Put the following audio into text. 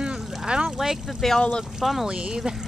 I don't like that they all look funnily either.